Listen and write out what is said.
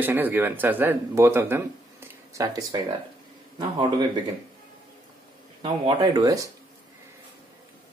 Is given such that both of them satisfy that. Now how do we begin? Now what I do is,